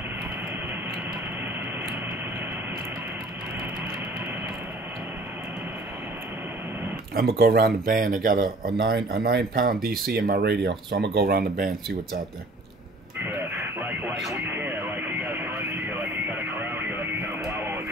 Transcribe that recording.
I'm gonna go around the band. I got a 9 pound DC in my radio, so I'm gonna go around the band, see what's out there. Yeah, like we care, like you got friends here, like you got a crowd here, like you got to follow.